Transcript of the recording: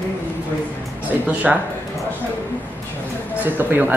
So ito siya. So ito po yung